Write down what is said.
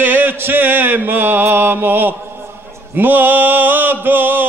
Će mamo, mlado.